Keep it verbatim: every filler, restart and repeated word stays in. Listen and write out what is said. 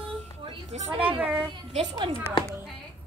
This Whatever. One, this one's ready.